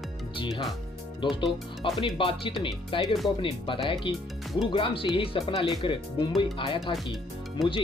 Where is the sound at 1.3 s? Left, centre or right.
Centre.